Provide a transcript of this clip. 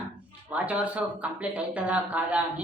Watch hours complete అవుతుందా కాదా అని.